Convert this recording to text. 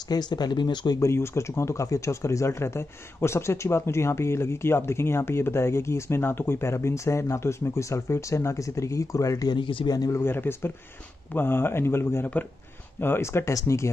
है। इससे पहले भी मैं इसको एक बार यूज़ कर चुका हूँ तो काफ़ी अच्छा उसका रिजल्ट रहता है। और सबसे अच्छी बात मुझे यहाँ पे ये लगी कि आप देखेंगे यहाँ पे ये बताया गया कि इसमें ना तो कोई पैराबिन्स है, ना तो इसमें कोई सल्फेट्स है, ना किसी तरीके की क्रुएल्टी, यानी किसी भी एनिमल वगैरह पे इस पर एनिमल वगैरह पर इसका टेस्ट नहीं किया।